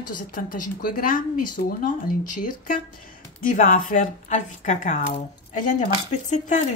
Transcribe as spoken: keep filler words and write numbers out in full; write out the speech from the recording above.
Centosettantacinque grammi sono all'incirca di wafer al cacao e li andiamo a spezzettare.